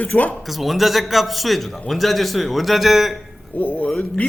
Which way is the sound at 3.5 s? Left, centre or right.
Left.